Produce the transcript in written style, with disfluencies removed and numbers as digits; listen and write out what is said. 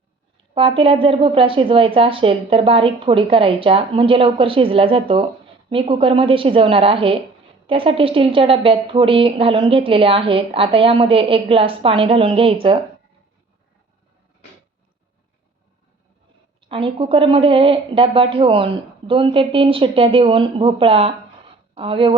पातेल्यात जर भोपळा शिजवायचा असेल तर बारीक फोडी करायच्या, म्हणजे लवकर शिजला जातो. मी कुकरमध्ये शिजवणार आहे. त्यासाठी स्टीलच्या डब्यात फोडी घालून घेतलेल्या आहेत. आता यामध्ये एक ग्लास पाणी घालून घ्यायचं आणि कुकरमध्ये डब्बा ठेवून 2 ते 3 शिट्ट्या देऊन भोपळा व्यवस्थित.